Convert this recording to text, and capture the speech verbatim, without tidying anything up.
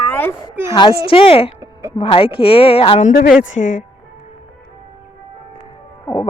হাসছে ভাই, খেয়ে আনন্দ পেয়েছে। ও।